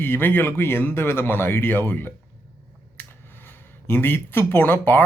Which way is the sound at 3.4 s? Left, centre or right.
Left.